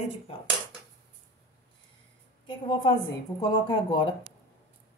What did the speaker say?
De pau. O que é que eu vou fazer? Vou colocar agora.